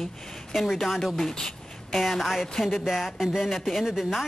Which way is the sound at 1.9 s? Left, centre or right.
Centre.